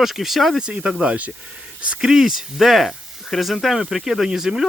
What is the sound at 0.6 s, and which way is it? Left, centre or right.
Speech, right.